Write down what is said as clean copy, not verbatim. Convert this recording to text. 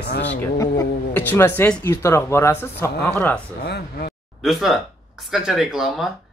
Ishga. Ichmasangiz ertaroq borasiz, soqqan qurasiz. Do'stlar, qisqacha reklama.